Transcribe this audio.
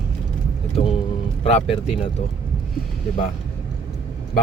Itong property na to, 'di ba?